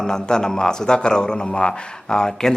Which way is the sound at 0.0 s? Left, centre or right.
Centre.